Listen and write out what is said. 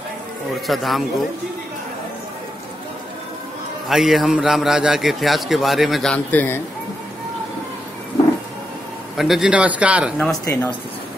ओरछा धाम को। आइए हम राम राजा के इतिहास के बारे में जानते हैं। पंडित जी नमस्कार। नमस्ते नमस्ते।